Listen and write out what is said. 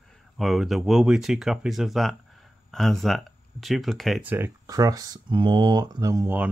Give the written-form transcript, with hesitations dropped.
or there will be two copies of that, as that duplicates it across more than one